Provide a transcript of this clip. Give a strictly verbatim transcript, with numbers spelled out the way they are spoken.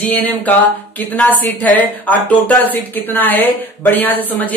G N M का कितना seat है और टोटल सीट कितना है, बढ़िया से समझिए।